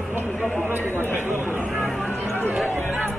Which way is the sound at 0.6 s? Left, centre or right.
Right.